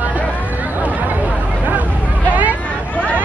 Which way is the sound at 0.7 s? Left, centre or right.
Right.